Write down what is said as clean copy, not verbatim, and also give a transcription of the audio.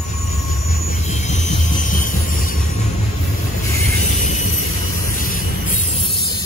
(no speech)